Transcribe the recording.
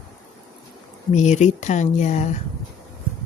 มีฤทธิ์ทางยา